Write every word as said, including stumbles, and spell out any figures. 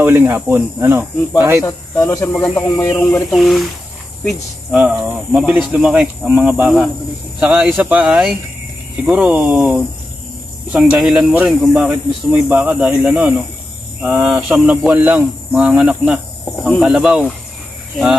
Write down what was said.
Uling hapon, ano? Kahit Mm, para sa talo sir, maganda kung mayroong ganitong feeds. Ah, oo, mabilis lumaki ang mga baka. Mm, mabilis. Saka isa pa ay siguro isang dahilan mo rin kung bakit gusto mo yung baka dahil ano ano, ah, siyam na buwan lang manganganak na ang Mm. kalabaw.